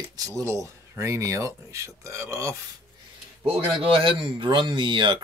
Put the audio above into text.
It's a little rainy out. Let me shut that off. But we're going to go ahead and run the